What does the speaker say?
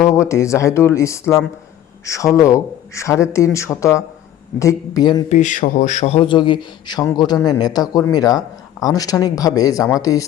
সভাপতি জাহিদুল ইসলাম সলক ৩.৫ শতাধিক বিএনপি সহ সহযোগী সংগঠনের নেতাকর্মীরা আনুষ্ঠানিকভাবে জামাতে।